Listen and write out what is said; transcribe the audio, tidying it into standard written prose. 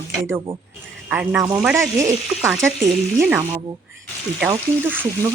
দেবো। আর নামাবার আগে একটু কাঁচা তেল দিয়ে নামাবো। এটাও কিন্তু শুকনো।